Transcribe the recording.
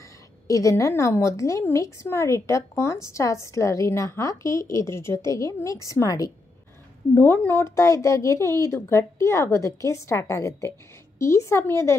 ಇದನ್ನು ನಾವು ಮೊದಲೇ ಮಿಕ್ಸ್ ಮಾಡಿಟ್ಟ ಕಾರ್ನ್ ಸ್ಟಾರ್ಚ್ ಸ್ಲರಿನ ಹಾಕಿ ಇದ್ರ ಜೊತೆಗೆ ಮಿಕ್ಸ್ ಮಾಡಿ. ನೋಡ್ತಾ ಇದ್ದಾಗೇ ಇದು ಗಟ್ಟಿ ಆಗೋದಕ್ಕೆ ಸ್ಟಾರ್ಟ್ ಆಗುತ್ತೆ. ಈ ಸಮಯದಲ್ಲಿ.